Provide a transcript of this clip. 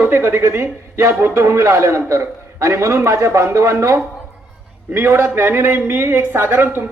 होते कधी कधी या बौद्धभूमीला आल्यानंतर. आणि म्हणून माझ्या बांधवांनो, मी एवढा ज्ञानी नाही, मी एक साधारण तुमच्या.